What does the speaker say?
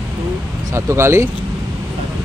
Satu kali.